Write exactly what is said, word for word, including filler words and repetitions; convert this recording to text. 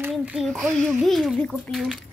PU को यूभी, यूभी को PU.